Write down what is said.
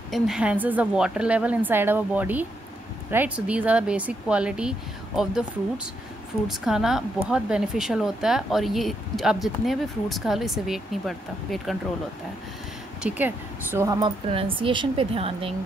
Enhances the water level inside our body, right? So these are the basic quality of the fruits. Fruits खाना बहुत beneficial होता है और ये आप जितने भी फ्रूट्स खा लो, इससे वेट नहीं बढ़ता, वेट कंट्रोल होता है, ठीक है। सो हम अब प्रोनाउंसिएशन पे ध्यान देंगे।